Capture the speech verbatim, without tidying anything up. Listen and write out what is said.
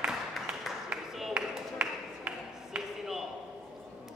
Service over. Sixteen all.